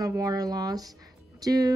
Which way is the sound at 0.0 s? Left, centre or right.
Centre.